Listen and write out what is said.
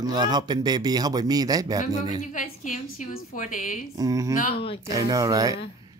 ຕອນເຮົາເປັນເບບີ ເຮົາບໍ່ມີໄດ້ແບບນີ້. Remember when you guys came, she was 4 days. No? Oh my God. I know, right? Yeah.